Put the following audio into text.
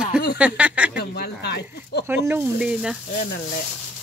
น้ำมันหลาย มันนุ่มดีนะ เออ นั่นแหละ